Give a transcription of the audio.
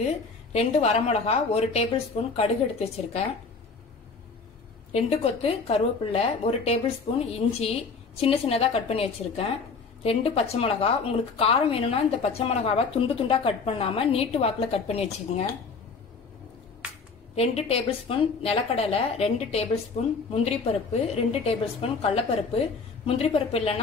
2 வரமிளகா, 1 table spoon கடுகு எடுத்து வச்சிருக்கேன். 2 கொத்து கருவேப்பிலை, 1 டேபிள் ஸ்பூன் இஞ்சி சின்ன சின்னதாக கட் பண்ணி வச்சிருக்கேன். 2 பச்சை மிளகா. உங்களுக்கு காரம் வேணும்னா இந்த பச்சை மிளகாவை துண்டு துண்டாக கட் பண்ணாமல் நீட்டு வாக்கில் கட் பண்ணி வச்சுக்கோங்க. 2 டேபிள் ஸ்பூன் நிலக்கடலை, 2 டேபிள் ஸ்பூன் முந்திரி பருப்பு, 2 டேபிள் ஸ்பூன் கடலப்பருப்பு. முந்திரி பருப்பு இல்லைன்னா